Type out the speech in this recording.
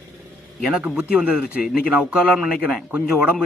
எனக்கு புத்தி வந்துருச்சு. இன்னைக்கு நான் உட்காரலாம்னு நினைக்கிறேன். கொஞ்சம் உடம்பு.